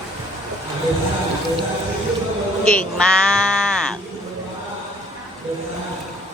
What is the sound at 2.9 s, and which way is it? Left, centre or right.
Music, centre.